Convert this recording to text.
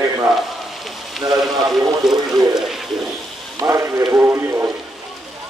Maar snelheid maken jongens, door inzeren. Dus Mark weer voor Leroy.